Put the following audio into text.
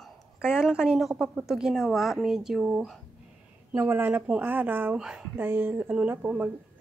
Kaya lang kanina ko pa po ito ginawa, medyo nawala na pong araw dahil ano na po,